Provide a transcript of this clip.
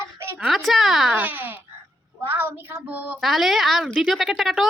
আচ্ছা। ওয়াও, আমি খাবো। তাহলে আর দ্বিতীয় প্যাকেটটা কাটো।